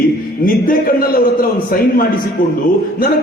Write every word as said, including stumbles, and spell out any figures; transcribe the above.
ನಿದ್ದೆ ಕಣ್ಣಲ್ಲಿ ಅವ್ರ ಹತ್ರ ಒಂದು ಸೈನ್ ಮಾಡಿಸಿಕೊಂಡು ನನಗೆ.